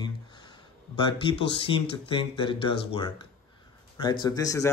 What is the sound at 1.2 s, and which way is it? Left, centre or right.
Speech, centre.